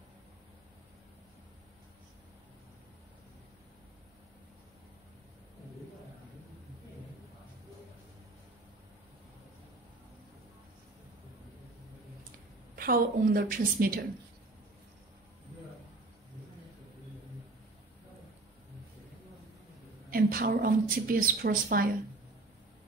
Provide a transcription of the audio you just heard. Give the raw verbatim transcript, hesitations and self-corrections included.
Power on the transmitter. And power on T B S Crossfire.